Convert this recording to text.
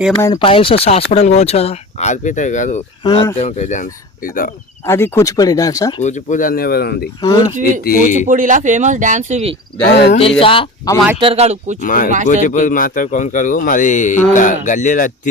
ఏమైంది? పైల్స్ వస్తే హాస్పిటల్ పోవచ్చు కదా. హాస్పిటల్ కాదు, అట్లే ఉంటాయి డాన్స్ ఇదా. అది కూచిపూడి డాన్సా? కూచిపూడి అని ఎవరు ఉంది. కూచిపూడిలా ఫేమస్ డాన్స్ ఇవి తెలుసా? ఆ మాస్టర్ గాడు కూచిపూడి మాస్టర్. కూచిపూడి మాస్టర్ కొనుక్కరు మరి ఇట్లా గల్లీలో.